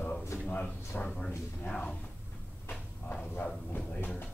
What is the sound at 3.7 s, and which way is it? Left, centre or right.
Speech, left.